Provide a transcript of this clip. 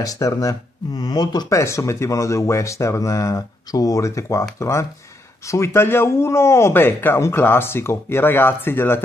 Western, molto spesso mettevano dei western su Rete 4. Su Italia 1, beh, un classico, I ragazzi della